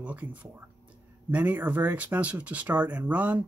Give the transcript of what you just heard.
Looking for. Many are very expensive to start and run.